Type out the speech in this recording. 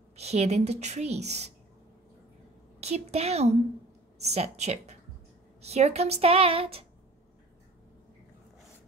hid in the trees. "Keep down," said Chip. "Here comes Dad."